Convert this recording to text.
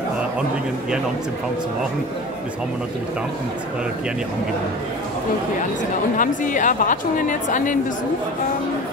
Anliegen, einen Ehrenamtsempfang zu machen. Das haben wir natürlich dankend gerne angenommen. Okay, alles klar. Und haben Sie Erwartungen jetzt an den Besuch?